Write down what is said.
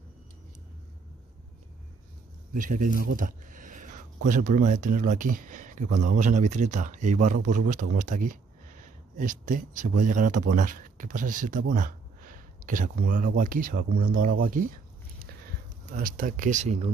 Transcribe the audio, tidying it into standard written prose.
¿Veis que aquí hay una gota? ¿Cuál es el problema de tenerlo aquí? Que cuando vamos en la bicicleta y hay barro, por supuesto, como está aquí, este se puede llegar a taponar. ¿Qué pasa si se tapona? Que se acumula el agua aquí, se va acumulando el agua aquí, hasta que se inunda.